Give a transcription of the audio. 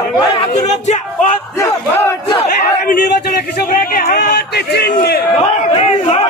আব্দুল রব জিন্দাবাদ। আগামী নির্বাচনে কৃষকরা একে হাতে চিহ্নে।